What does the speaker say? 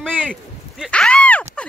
Me! Ah!